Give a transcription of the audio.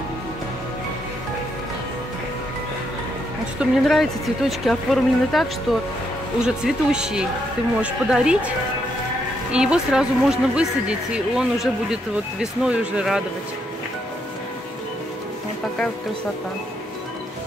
Вот что мне нравится, цветочки оформлены так, что уже цветущий ты можешь подарить, и его сразу можно высадить, и он уже будет вот весной уже радовать. Вот такая вот красота.